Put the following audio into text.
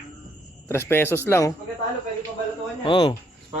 3 pesos lang, oh. Pagkatalo, pwede pa balatuan niya. Oh.